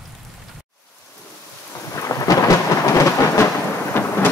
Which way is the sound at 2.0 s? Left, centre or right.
Left.